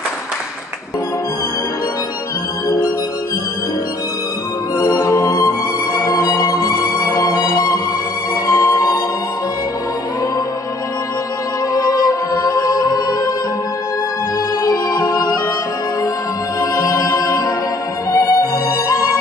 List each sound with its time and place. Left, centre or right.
4.7 s music: left
11.7 s music: left
14.6 s music: left
16.7 s music: left